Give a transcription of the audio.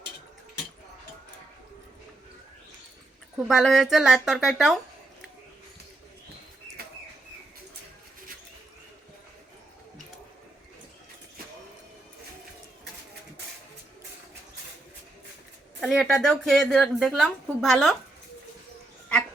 খুব ভালো হয়েছে লাউয়ের তরকারিটাও। তাহলে এটা দিয়েও খেয়ে দেখলাম, খুব ভালো। এক।